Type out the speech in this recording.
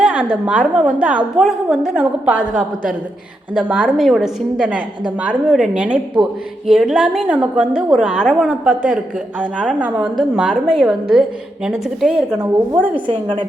அந்த மறுமை வந்து அவ்வளவு வந்து நமக்கு பாதுகாப்பு தருது. அந்த மறுமையோட சிந்தனை, அந்த மறுமையோட நினைப்பு எல்லாமே நமக்கு வந்து ஒரு அரவணைப்பாக தான் இருக்குது. அதனால் நம்ம வந்து மறுமையை வந்து நினச்சிக்கிட்டே இருக்கணும் ஒவ்வொரு விஷயங்களையும்.